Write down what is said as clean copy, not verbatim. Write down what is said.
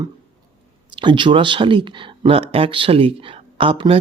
জোড়া শালিক না এক শালিক? আপনার।